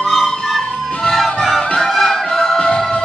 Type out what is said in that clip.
(no speech)